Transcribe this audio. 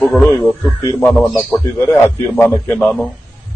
ಇವತ್ತು ತೀರ್ಮಾನವನ್ನ ಕೊಟ್ಟಿದ್ದಾರೆ. ಆ ತೀರ್ಮಾನಕ್ಕೆ ನಾನು